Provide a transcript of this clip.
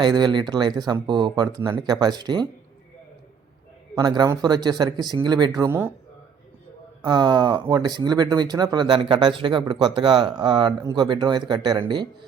5000 లీటర్లు అయితే సంపు పడుతుందండి కెపాసిటీ. మన గ్రౌండ్ ఫ్లోర్ వచ్చేసరికి సింగిల్ బెడ్రూము, ఒకటి సింగిల్ బెడ్రూమ్ ఇచ్చినా దానికి అటాచ్డ్గా ఇప్పుడు కొత్తగా ఇంకో బెడ్రూమ్ అయితే కట్టారండి.